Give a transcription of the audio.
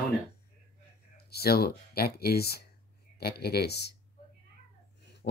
So that it is.